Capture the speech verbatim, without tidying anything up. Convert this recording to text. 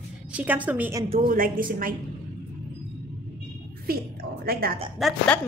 She comes to me and do like this in my feet, oh, like that. That that.